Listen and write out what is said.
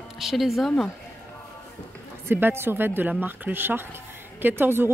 Chez les hommes, c'est bas de survêt de la marque Le Shark, 14,99 €.